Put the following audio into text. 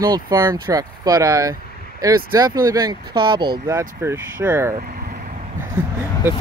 An old farm truck, but it's definitely been cobbled, that's for sure. The